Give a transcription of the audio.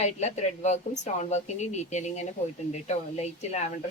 ആയിട്ടുള്ള ത്രെഡ് വർക്കും stone വർക്കിന്റെയും detailing തന്നെ പോയിട്ടുണ്ട് കേട്ടോ. Light lavender.